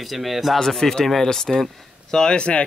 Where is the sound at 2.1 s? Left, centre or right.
Centre.